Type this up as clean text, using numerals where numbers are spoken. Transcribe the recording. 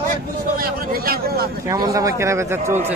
কেমন দামে কেনা বেচা চলছে।